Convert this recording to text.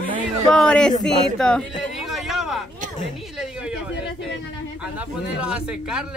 Pobrecito. Y le digo yo, va, vení, le digo yo, anda a ponerlos a secarle.